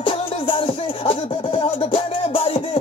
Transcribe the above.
Killing designer shit. I just hug the panda and bodied it.